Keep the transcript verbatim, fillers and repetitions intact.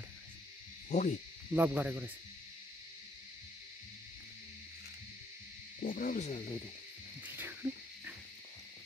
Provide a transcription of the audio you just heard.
हो कि? लभ गरेको रहेछ। कोब्रा रहेछ।